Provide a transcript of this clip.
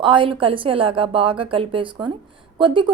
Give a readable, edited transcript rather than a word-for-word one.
Oil కలిసేలాగా బాగా కలిపేసుకొని కొద్ది.